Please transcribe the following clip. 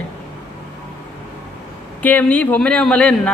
เกมนี้ผมไม่ได้เอามาเล่นนะ